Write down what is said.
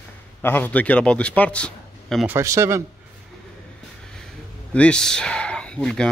I have to take care about these parts. M157. This will